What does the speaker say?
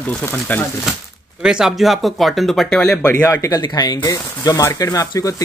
245 रुपये। तो वैसे आप जो है आपको कॉटन दुपट्टे वाले बढ़िया आर्टिकल दिखाएंगे जो मार्केट में आपसे को।